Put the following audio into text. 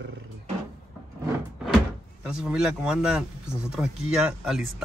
Gracias, familia, ¿cómo andan? Pues nosotros aquí ya alistamos.